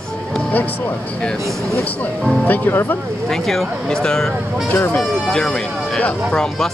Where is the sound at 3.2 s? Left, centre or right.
Centre.